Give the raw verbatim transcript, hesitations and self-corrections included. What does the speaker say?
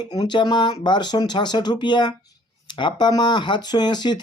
ઊંચામાં બારસો છાસઠ રૂપિયા, હાપામાં સાતસો એંસી.